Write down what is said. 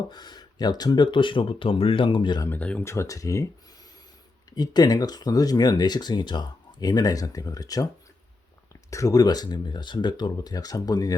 약 1100도씨로부터 물담금질을 합니다. 용처와 처리. 이때 냉각 속도가 늦으면 내식성이 예민한 현상 때문에 그렇죠. 트러블이 발생됩니다. 1100도로부터 약 3분 이내.